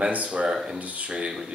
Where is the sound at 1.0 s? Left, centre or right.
Right.